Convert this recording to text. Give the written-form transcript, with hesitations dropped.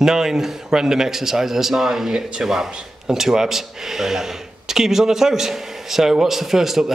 9 random exercises. 9, you get 2 abs. And 2 abs. So 11. To keep us on our toes. So what's the first up